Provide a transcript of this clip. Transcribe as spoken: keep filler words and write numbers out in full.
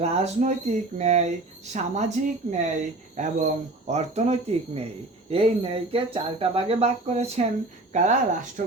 রাজনৈতিক ন্যায়, সামাজিক ন্যায় এবং অর্থনৈতিক ন্যায়। এই ন্যায়কে চারটা ভাগে ভাগ করেছেন কারা? রাষ্ট্র।